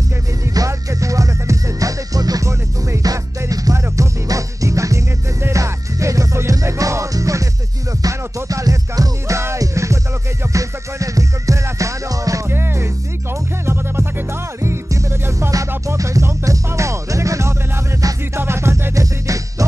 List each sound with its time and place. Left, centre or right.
0.6 s music: right
9.4 s music: right
12.4 s music: right
14.6 s music: right